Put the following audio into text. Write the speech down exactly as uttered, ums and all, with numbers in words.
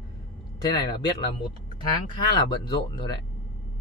Thế này là biết là một tháng khá là bận rộn rồi đấy.